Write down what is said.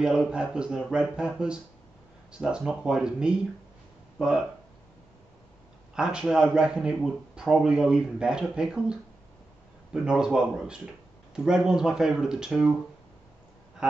Yellow peppers than of red peppers, so that's not quite as me, but actually I reckon it would probably go even better pickled, but not as well roasted. The red one's my favourite of the two.